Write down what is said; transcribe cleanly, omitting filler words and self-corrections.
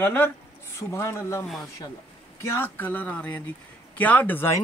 Colour सुभान अल्लाह माशाअल्लाह, क्या कलर आ रहे हैं जी, क्या डिजाइन।